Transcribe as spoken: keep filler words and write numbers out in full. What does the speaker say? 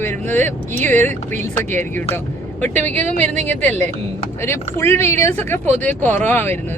വരുന്നത് ഈ ഒരു റീൽസ് ഒക്കെ ആയിരിക്കും കേട്ടോ. ഒട്ടുമിക്കതും വരുന്ന ഇങ്ങനത്തെ അല്ലേ? ഉം. ഒരു ഫുൾ വീഡിയോസ് ഒക്കെ പൊതുവെ കുറവാണ് വരുന്നത്.